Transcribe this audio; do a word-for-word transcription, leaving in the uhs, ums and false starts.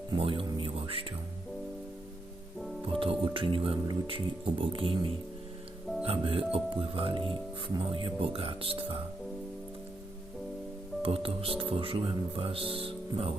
Moją miłością. Po to uczyniłem ludzi ubogimi, aby opływali w moje bogactwa. Po to stworzyłem was małymi.